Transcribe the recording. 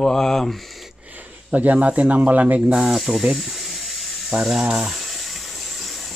Lagyan natin ng malamig na tubig para.